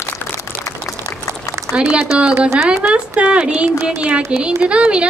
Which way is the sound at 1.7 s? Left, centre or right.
Right.